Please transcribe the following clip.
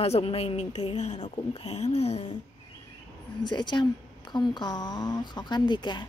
Giống này mình thấy là nó cũng khá là dễ chăm, không có khó khăn gì cả.